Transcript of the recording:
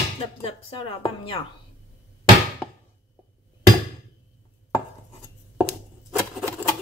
Đập dập sau đó bằm nhỏ.